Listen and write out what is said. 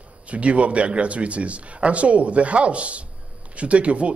to give up their gratuities. And so the House should take a vote.